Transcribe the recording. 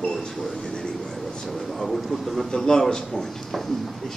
Boyd's work in any way whatsoever. I would put them at the lowest point.